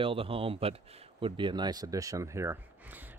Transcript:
The home, but would be a nice addition here.